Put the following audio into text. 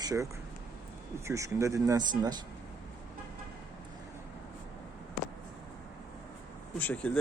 Bir şey yok. 2-3 günde dinlensinler. Bu şekilde.